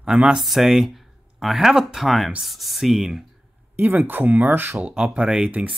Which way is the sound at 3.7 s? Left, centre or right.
Right.